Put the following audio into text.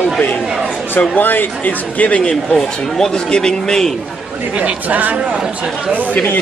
Well-being. So why is giving important? What does giving mean? Giving your time. Giving your